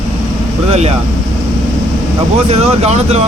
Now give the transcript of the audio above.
புரியுதா இல்லையா? சப்போஸ் ஏதோ ஒரு கவனத்தில்.